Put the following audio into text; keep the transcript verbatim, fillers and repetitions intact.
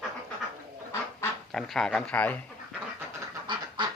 การค้าการขาย